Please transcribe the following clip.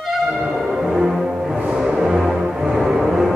(no speech)